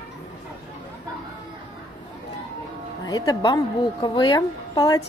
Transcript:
А это бамбуковые полотенца.